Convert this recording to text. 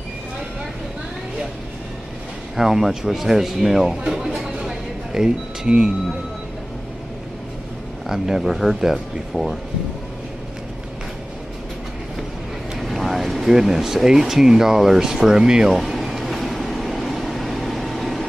How much was his meal? 18. I've never heard that before. My goodness, $18 for a meal.